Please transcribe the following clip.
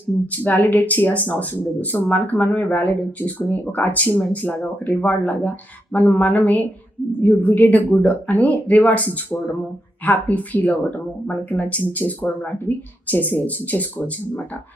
Validate చేయాల్సిన అవసరం లేదు. సో మనకు మనమే వ్యాలిడేట్ చేసుకుని ఒక అచీవ్మెంట్స్ లాగా, ఒక రివార్డ్ లాగా మనమే "you did good" అని రివార్డ్స్ ఇచ్చుకోవడము, హ్యాపీ ఫీల్ అవ్వడము, మనకి నచ్చింది చేసుకోవడం లాంటివి చేసుకోవచ్చు అనమాట.